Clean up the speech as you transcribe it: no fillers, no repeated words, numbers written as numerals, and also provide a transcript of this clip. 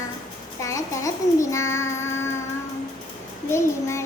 தன தன தந்தினா. வெள்ளிமலை.